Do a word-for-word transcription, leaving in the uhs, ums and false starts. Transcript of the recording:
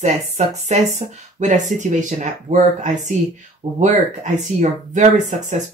Success with a situation at work. I see work. I see you're very successful.